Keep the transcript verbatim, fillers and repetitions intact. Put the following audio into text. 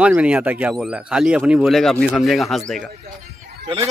समझ में नहीं आता क्या बोल रहा है, खाली अपनी बोलेगा, अपनी समझेगा, हंस देगा। चलेगा।